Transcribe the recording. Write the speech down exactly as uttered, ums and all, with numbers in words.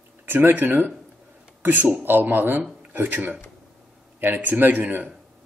Cümə günü qüsul almağın hökmü. Yəni cümə günü.